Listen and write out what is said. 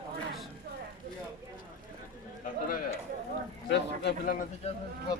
Hasan Aga. Facebook'a falan atacağız.